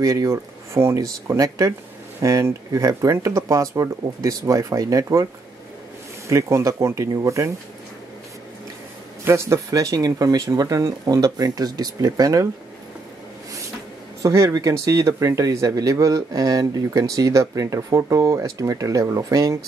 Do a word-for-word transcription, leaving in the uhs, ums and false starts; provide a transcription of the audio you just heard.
Where your phone is connected, and you have to enter the password of this Wi-Fi network. Click on the continue button. Press the flashing information button on the printer's display panel. So here we can see the printer is available, and you can see the printer photo, estimated level of ink.